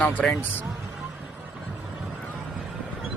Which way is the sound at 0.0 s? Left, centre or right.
Centre.